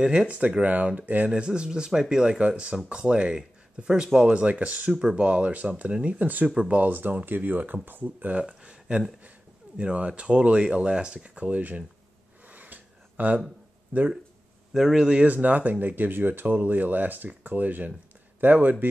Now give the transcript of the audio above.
It hits the ground, and this might be like some clay. The first ball was like a superball or something, and even superballs don't give you a complete and you know, a totally elastic collision. There really is nothing that gives you a totally elastic collision. That would be